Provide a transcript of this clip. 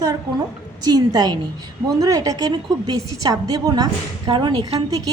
আর কোনো চিন্তাই নেই। বন্ধুরা, এটাকে আমি খুব বেশি চাপ দেবো না, কারণ এখান থেকে।